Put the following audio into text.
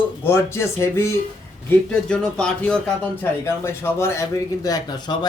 Gorgeous heavy গিফটের জন্য party ওর কাতান শাড়ি, কারণ ভাই সবার অ্যাবিলিটি কিন্তু এক না, সবাই।